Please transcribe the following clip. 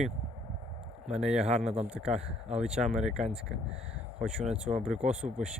У мене є гарна там така алича американська. Хочу на цю абрикосу.